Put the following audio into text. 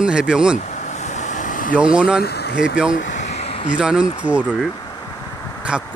해병은 영원한 해병이라는 구호를 갖고.